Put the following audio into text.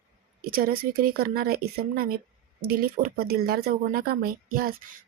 चरस विक्री करणाऱ्या इसम नामे दिलीप उर्फ दिलदार चौगोंडा कांबळे यास.